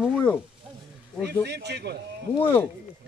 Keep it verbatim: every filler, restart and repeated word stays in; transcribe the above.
Mujo. Mujo.